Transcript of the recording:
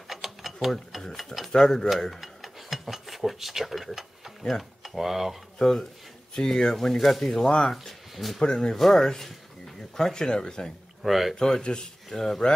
Ford starter drive. Ford starter. Yeah. Wow. So, see, when you got these locked and you put it in reverse, you're crunching everything. Right. So it just